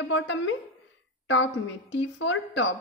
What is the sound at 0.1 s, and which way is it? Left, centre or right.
A woman's voice, left.